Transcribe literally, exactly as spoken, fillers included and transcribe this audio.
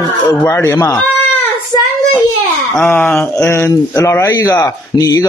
五二零嘛。啊，三个耶！啊，嗯，姥姥一个，你一个。